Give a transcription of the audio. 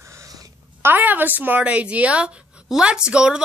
I have a smart idea. Let's go to the